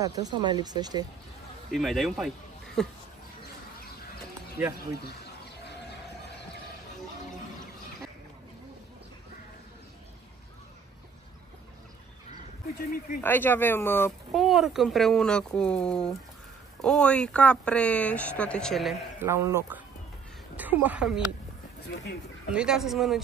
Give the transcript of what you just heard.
Asta mai lipsește. Îi mai dai un pai? Ia, uite. Aici avem porc împreună cu oi, capre și toate cele la un loc. Tu, mami, nu-i da să-ți mănânci.